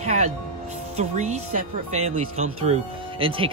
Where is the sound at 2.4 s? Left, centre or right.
Right.